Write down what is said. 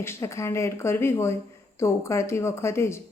Extra ખાંડ add કરવી હોય તો ઉકાળતી વખતે જ.